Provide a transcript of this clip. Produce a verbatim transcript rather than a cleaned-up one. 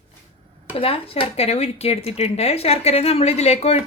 അപ്പോൾ ഇതാ ശർക്കര ഉരുക്കിയെടുത്തിട്ടുണ്ട്. ശർക്കര നമ്മൾ ഇതിലേക്ക്.